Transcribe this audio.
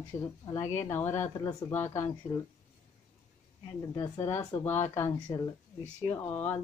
అలాగే నవరాత్రుల శుభాకాంక్షలు అండ్ దసరా శుభాకాంక్షలు. Wish you all.